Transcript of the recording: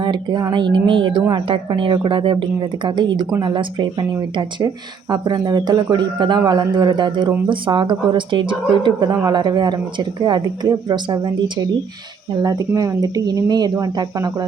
இருக்குது. ஆனால் இனிமேல் எதுவும் அட்டாக் பண்ணிடக்கூடாது அப்படிங்கிறதுக்காக இதுக்கும் நல்லா ஸ்ப்ரே பண்ணி விட்டாச்சு. அப்புறம் அந்த வெத்தலை கொடி இப்போ தான் வளர்ந்து வருது. அது ரொம்ப சாக போகிற ஸ்டேஜுக்கு போயிட்டு இப்போ தான் வளரவே ஆரம்பிச்சிருக்கு. அதுக்கு அப்புறம் செவ்வந்தி செடி எல்லாத்துக்குமே வந்துட்டு இனிமேல் எதுவும் அட்டாக் பண்ணக்கூடாது.